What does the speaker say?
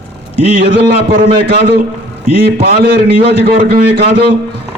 ఈ ఎదుల్లాపురమే కాదు, ఈ పాలేరు నియోజకవర్గమే కాదు,